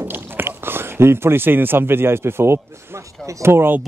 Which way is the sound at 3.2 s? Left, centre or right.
Right.